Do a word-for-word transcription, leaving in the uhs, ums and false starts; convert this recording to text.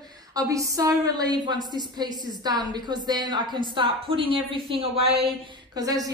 I'll be so relieved once this piece is done, because then I can start putting everything away, because as you